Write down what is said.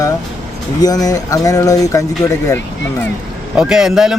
എനിക്ക് തോന്നുന്നത് അങ്ങനെയുള്ള ഒരു കഞ്ചിക്കോട്ടേക്ക് വരണമെന്നാണ്. ഓക്കെ, എന്തായാലും.